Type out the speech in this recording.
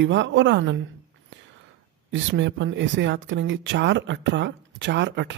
और आनंद, जिसमें अपन ऐसे याद करेंगे 4 18 4 18।